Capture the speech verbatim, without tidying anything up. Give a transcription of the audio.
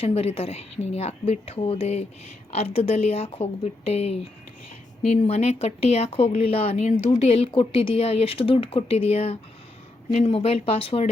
ಬರೀತಾರೆ. ನೀನು ಯಾಕೆ ಬಿಟ್ಟು ಹೋದೆ, ಅರ್ಧದಲ್ಲಿ ಯಾಕೆ ಹೋಗಿಬಿಟ್ಟೆ, ನೀನು ಮನೆ ಕಟ್ಟಿ ಯಾಕೆ ಹೋಗಲಿಲ್ಲ, ನೀನು ದುಡ್ಡು ಎಲ್ಲಿ ಕೊಟ್ಟಿದ್ದೀಯಾ, ಎಷ್ಟು ದುಡ್ಡು ಕೊಟ್ಟಿದ್ದೀಯಾ, ನಿನ್ನ ಮೊಬೈಲ್ ಪಾಸ್ವರ್ಡ್.